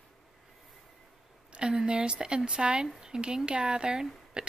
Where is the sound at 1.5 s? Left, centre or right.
Right.